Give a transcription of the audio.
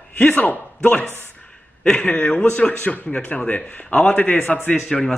ヒデサの動画です。面白い商品が来たので、慌てて撮影しております。